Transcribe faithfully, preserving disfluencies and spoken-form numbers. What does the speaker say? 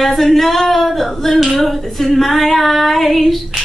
There's another look that's in my eyes.